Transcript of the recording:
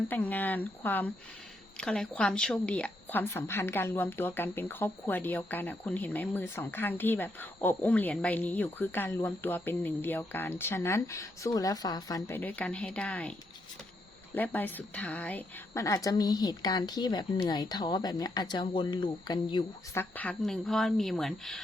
แต่งงานความ เขาอะไรความโชคดีอะความสัมพันธ์การรวมตัวกันเป็นครอบครัวเดียวกันอะคุณเห็นไหมมือสองข้างที่แบบโอบอุ้มเหรียญใบนี้อยู่คือการรวมตัวเป็นหนึ่งเดียวกัน ฉะนั้นสู้และฝ่าฟันไปด้วยกันให้ได้ และใบสุดท้าย มันอาจจะมีเหตุการณ์ที่แบบเหนื่อยท้อแบบนี้อาจจะวนลูปกันอยู่สักพักหนึ่งเพราะมีเหมือน